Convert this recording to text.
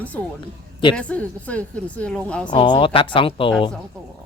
0 เลยซื้อขึ้นซื้อลงเอา อ๋อ ตัดสองโต ตัดสองตัว